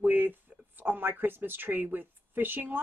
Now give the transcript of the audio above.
on my Christmas tree with fishing line.